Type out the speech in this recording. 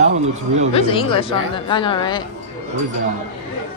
That one looks real good. There's English on them. I know, right? What is that?